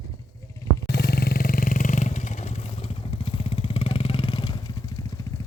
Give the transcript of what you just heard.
(no speech)